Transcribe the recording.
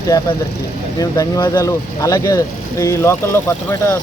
Staff అందరికీ మేము ధన్యవాదాలు. అలాగే ఈ లోకల్లో కొత్తపేట.